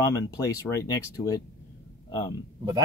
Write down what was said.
Ramen place right next to it. But